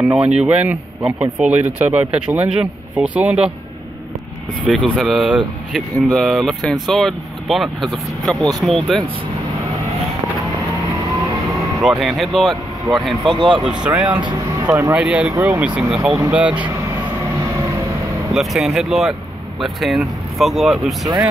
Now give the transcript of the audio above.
9UN, 1.4 litre turbo petrol engine, 4-cylinder. This vehicle's had a hit in the left hand side. The bonnet has a couple of small dents. Right hand headlight, right hand fog light with surround, chrome radiator grille, missing the Holden badge. Left hand headlight, left hand fog light with surround.